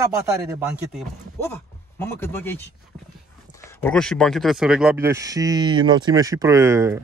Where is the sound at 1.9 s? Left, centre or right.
Centre.